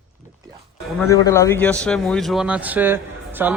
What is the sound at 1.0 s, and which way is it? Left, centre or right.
Speech, centre.